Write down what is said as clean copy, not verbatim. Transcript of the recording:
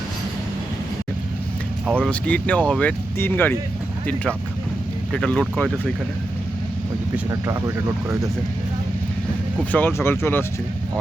আমাদের আজকে ইট নেওয়া হবে 3 গাড়ি, 3 ট্রাক। এটা লোড করা হইতেছে এখানে, ওই যে পিছনে ট্রাক, ওইটা লোড করা হইতেছে। খুব সকাল সকাল চলে আসছি।